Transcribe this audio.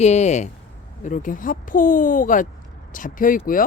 이게 이렇게 화포가 잡혀 있고요.